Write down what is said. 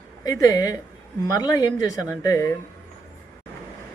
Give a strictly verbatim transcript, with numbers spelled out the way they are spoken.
అయితే మరలా ఏం చేశానంటే.